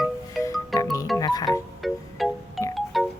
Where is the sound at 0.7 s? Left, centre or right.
Centre.